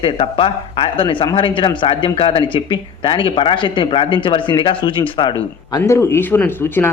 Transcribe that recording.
తప్ప అతన్ని సంహరించడం సాధ్యం కాదని చెప్పి దానికి పరాశక్తిని ప్రార్థించవలసిందిగా సూచిస్తాడు. అందరూ ఈశ్వరుని సూచన.